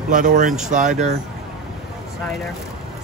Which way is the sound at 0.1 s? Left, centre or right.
Right.